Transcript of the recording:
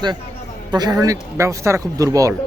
প্রশাসনিক ব্যবস্থাটা খুব দুর্বল।